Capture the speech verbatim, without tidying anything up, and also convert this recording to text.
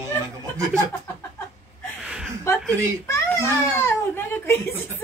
なんかもう出ちゃった。バッテリーパワーを長く維持する。